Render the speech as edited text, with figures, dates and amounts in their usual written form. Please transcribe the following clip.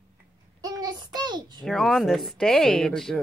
In the stage. You're on the stage.